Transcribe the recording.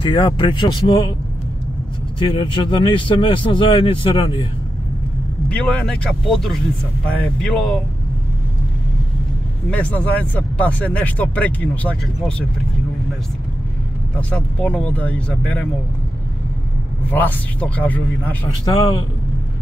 Ti ja pričao smo, ti reče da niste mesna zajednica ranije. Bilo je neka podružnica, pa je bilo mesna zajednica, pa se nešto prekinulo, svakako se prekinulo, ne znam. Pa sad ponovo da izaberemo vlast, što kažu ovi naši. A šta?